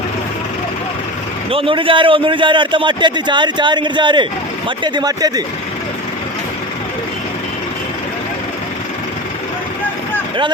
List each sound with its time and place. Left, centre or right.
1.5 s a man's voice: right